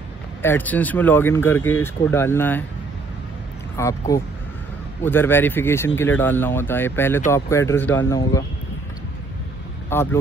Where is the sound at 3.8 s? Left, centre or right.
Centre.